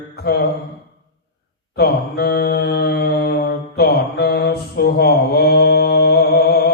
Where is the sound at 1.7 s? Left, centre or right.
Left.